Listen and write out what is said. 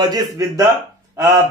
With the